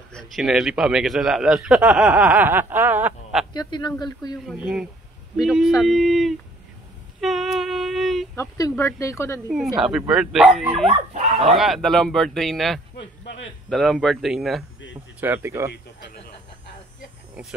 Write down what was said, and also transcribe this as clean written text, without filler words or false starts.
Si Nelly pa may kasalanan. Kaya tinanggal ko yung ano. Binuksan. Tapos yung birthday ko nandito si Happy birthday! Oo nga, dalawang birthday na. Uy, bakit? Dalawang birthday na. Swerte ko. Dito talaga. Ang